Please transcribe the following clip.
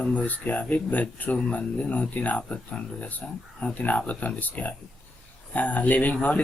9 square feet. Bedroom வந்து 141 square feet. Living hall.